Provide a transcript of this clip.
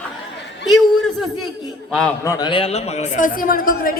ಈ ಊರು ಸೊಸಿ ಅಕ್ಕಿ. ವಾವ್, ನೋಡ, ಹಳೆಯಲ್ಲ ಮಗಳ. ಸೊಸಿ ಮಾಡ್ಕೋಕ್ ರೆಡಿ.